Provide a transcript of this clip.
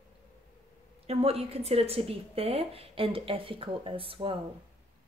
And what you consider to be fair and ethical as well.